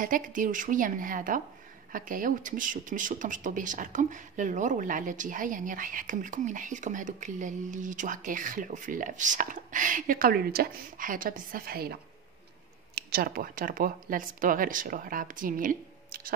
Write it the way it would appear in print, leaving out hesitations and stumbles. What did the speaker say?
هذاك ديروا شوية من هذا هكايا وتمشوا تمشوا تمشطوا به شعركم للور ولا على جهة، يعني راح يحكم لكم وينحي لكم هذوك اللي يجوا هكا يخلعوا في الشعر يقاولوا الوجه. حاجة بزاف هايلة، جربوه جربوه، لا لصبتوه غير اشروه، راه ب 10 mille.